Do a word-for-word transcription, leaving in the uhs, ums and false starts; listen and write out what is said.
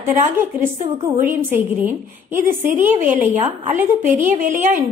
கர்த்தராகிய கிறிஸ்துவுக்கு ஊழியம் செய்கிறேன். இது சிறிய வேலையா அல்லது பெரிய வேலையா?